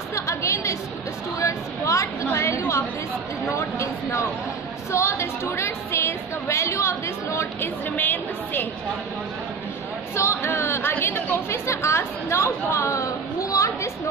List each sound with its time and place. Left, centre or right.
0.1 s chatter: left
1.4 s a sound: left
2.3 s a woman's voice: left
7.9 s a woman's voice: left
10.1 s a woman's voice: left